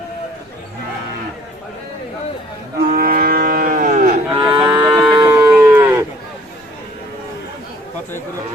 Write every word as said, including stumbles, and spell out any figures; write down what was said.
কত?